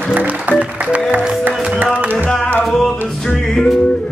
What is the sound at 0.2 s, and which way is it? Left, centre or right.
Speech, right.